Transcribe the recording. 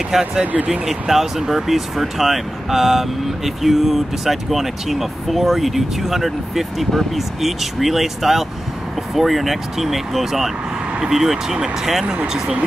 Kat said, you're doing 1,000 burpees for time. If you decide to go on a team of 4, you do 250 burpees each, relay style, before your next teammate goes on. If you do a team of 10, which is the